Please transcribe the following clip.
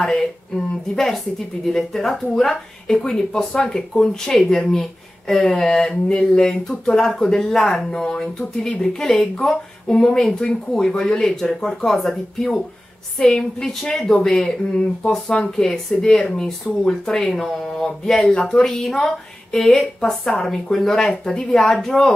Diversi tipi di letteratura e quindi posso anche concedermi in tutto l'arco dell'anno, in tutti i libri che leggo, un momento in cui voglio leggere qualcosa di più semplice, dove posso anche sedermi sul treno Biella-Torino e passarmi quell'oretta di viaggio.